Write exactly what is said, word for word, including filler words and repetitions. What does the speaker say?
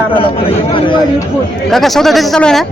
काका, सौदा त्याचा चालू आहे ना?